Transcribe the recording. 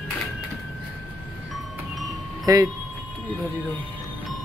हे, तू उधर ही रहो।